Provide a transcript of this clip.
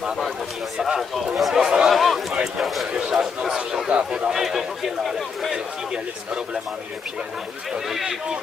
Ma do miejsca w środku boiska. Szarpnął z przodu, podawał do Figiela, ale Figiel z problemami nie przejmuje piłki.